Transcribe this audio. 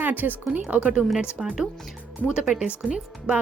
Add చేసుకుని ఒక 2 minutes పాటు మూత పెట్టేసుకుని బాగా.